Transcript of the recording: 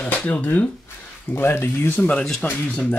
I still do. I'm glad to use them, but I just don't use them